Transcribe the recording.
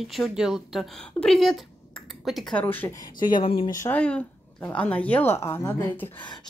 Что делать-то? Ну, привет, котик хороший. Все, я вам не мешаю. Она ела, а она до этих.